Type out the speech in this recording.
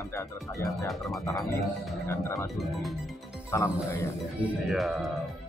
Teater saya, Teater Mata Angin dan Dramaturgi. Salam budaya. Iya.